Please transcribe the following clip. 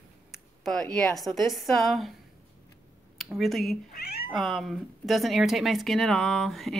But yeah, so this really doesn't irritate my skin at all.